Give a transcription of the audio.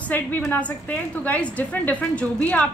Set भी बना सकते हैं। तो guys different different जो भी आप।